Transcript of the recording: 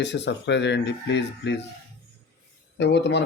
చేసి సబ్స్క్రైబ్ చేయండి please please. లేకపోతే మన.